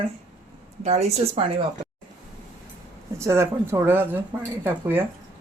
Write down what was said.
डाळीचंच पाणी वापर. त्याच्यात आपण थोडं अजून पाणी टाकूया.